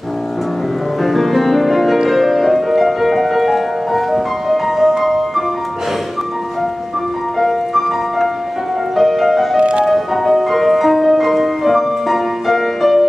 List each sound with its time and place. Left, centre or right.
1.0 s music: centre
7.3 s music: centre
9.6 s music: right
9.8 s music: centre